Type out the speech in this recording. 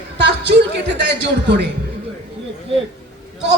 তার চুল কেটে দেয় জোর করে।